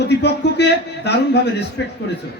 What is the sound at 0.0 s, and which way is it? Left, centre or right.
A man's voice, left.